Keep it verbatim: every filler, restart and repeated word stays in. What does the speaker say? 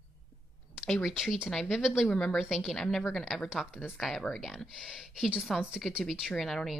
a retreat, and I vividly remember thinking, I'm never gonna ever talk to this guy ever again. He just sounds too good to be true, and I don't even